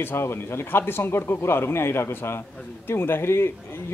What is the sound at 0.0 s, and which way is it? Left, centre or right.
Speech, left.